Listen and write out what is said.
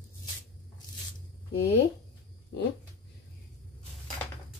Okey. Ni.